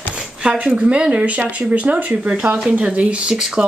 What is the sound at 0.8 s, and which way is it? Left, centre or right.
Speech, right.